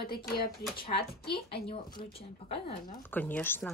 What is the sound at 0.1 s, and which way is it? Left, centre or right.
Speech, left.